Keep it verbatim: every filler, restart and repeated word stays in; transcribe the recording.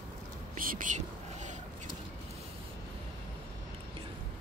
Pisi pisi.